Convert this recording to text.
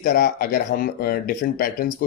तरह अगर हम डिफरेंट पैटर्न्स को